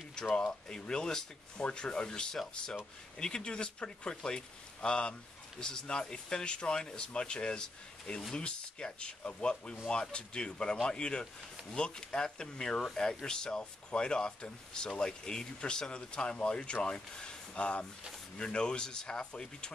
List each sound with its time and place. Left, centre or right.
0.7 s speech: centre